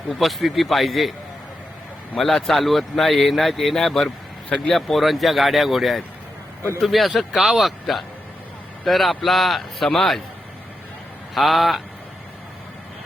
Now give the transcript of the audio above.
उपस्थिती पाहिजे. मला चालवत नाही, हे नाही, ते नाही, सगळ्या पोरांच्या गाड्या घोड्या आहेत, पण तुम्ही असं का वागता? तर आपला समाज हा.